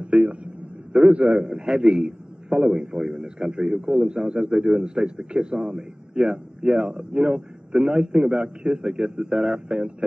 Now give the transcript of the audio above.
See us. There is a heavy following for you in this country who call themselves, as they do in the States, the Kiss Army. Yeah. You know, the nice thing about Kiss, I guess, is that our fans